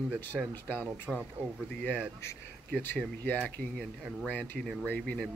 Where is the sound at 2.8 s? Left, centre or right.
Left.